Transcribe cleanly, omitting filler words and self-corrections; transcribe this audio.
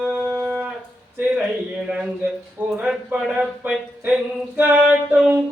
சிறை இலங்கு புனற்படப்பை செங்காட்டும்.